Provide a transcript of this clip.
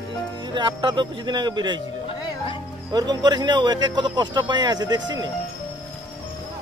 অ্যাপটা তো কিছুদিন আগে বেরিয়েছিল, ওরকম করিস না, ও এক এক কত কষ্ট পাই আছে দেখছি নি।